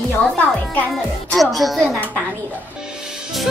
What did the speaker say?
油发尾干的人，这种是最难打理的。